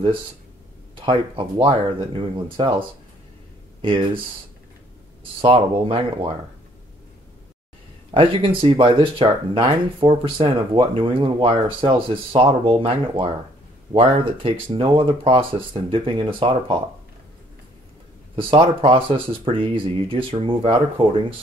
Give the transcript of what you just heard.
This type of wire that New England sells is solderable magnet wire. As you can see by this chart, 94% of what New England Wire sells is solderable magnet wire, wire that takes no other process than dipping in a solder pot. The solder process is pretty easy. You just remove outer coatings.